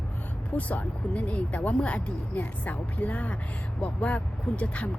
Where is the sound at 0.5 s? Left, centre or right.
Left.